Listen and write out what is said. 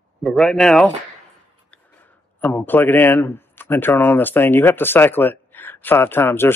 But right now, I'm gonna plug it in and turn on this thing. You have to cycle it 5 times.